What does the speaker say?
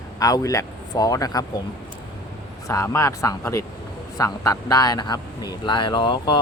a v i l a c Force นะครับผม สามารถสั่งผลิตสั่งตัดได้นะครับ นี่ลายล้อก็